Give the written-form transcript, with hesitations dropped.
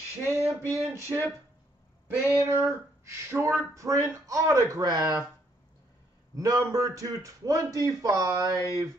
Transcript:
Championship banner short print autograph, number 225.